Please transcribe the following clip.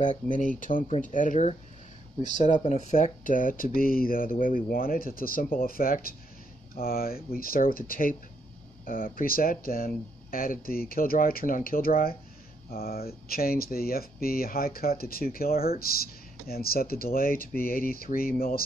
Mini TonePrint Editor. We've set up an effect to be the way we want it. It's a simple effect. We start with the tape preset and added the kill dry, turned on kill dry, changed the FB high cut to 2 kilohertz, and set the delay to be 83 milliseconds.